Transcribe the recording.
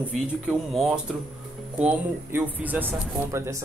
Um vídeo que eu mostro como eu fiz essa compra dessa.